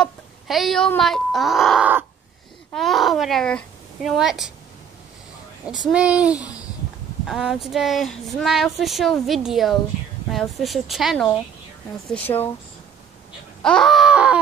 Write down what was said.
Hey yo, my whatever. You know what? It's me. Today is my official video, my official channel, my official.